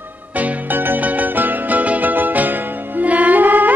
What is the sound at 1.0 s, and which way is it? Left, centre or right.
Music, right.